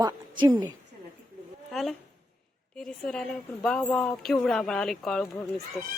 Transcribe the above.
चिमणे आला टेरेसवर आला पण बा बा केवढा आभाळ आले, काळ भर नुसतं.